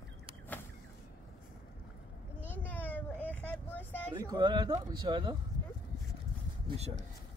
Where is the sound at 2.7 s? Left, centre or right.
Centre.